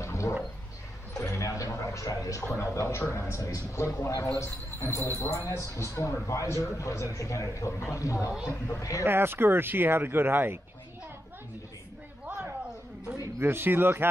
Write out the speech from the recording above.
World. Joining me now, Democratic strategist Cornell Belcher, an MSNBC political analyst, and Philippe Reines, who's former advisor to presidential candidate Hillary Clinton, who helped Clinton prepare. Ask her if she had a good hike. Did she look happy?